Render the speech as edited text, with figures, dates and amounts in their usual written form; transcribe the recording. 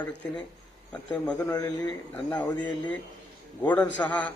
ಮಾಡಿರ್ತೀನಿ. ಮತ್ತು ಮಧುನಹಳ್ಳಿಯಲ್ಲಿ ನನ್ನ ಅವಧಿಯಲ್ಲಿ ಗೋಡನ್ ಸಹ.